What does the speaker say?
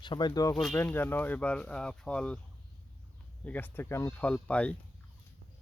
সবাই দোয়া করবেন যেন এবার ফল এই গাছ থেকে আমি ফল পাই।